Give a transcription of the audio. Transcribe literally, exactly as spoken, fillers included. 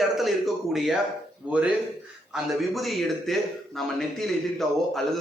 இடத்துல இருக்கக்கூடிய ஒரு அந்த விபூதியை எடுத்து நம்ம நெத்தியில இட்டுக்கிட்டாவோ அல்லது.